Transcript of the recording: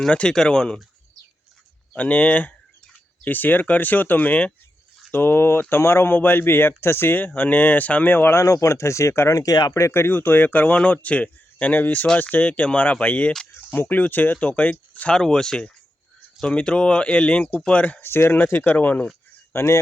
નથી કરવાનું. અને એ શેર કરશો તમે તો તમારો મોબાઈલ બી હેક થશે અને સામેવાળાનો પણ થશે, કારણ કે આપણે કર્યું તો એ કરવાનો જ છે. એને વિશ્વાસ છે કે મારા ભાઈએ મોકલ્યું છે તો કંઈક સારું હશે. તો મિત્રો, એ લિંક ઉપર શેર નથી કરવાનું. અને